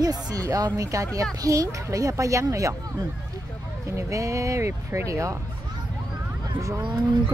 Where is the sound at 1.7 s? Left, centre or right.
Right.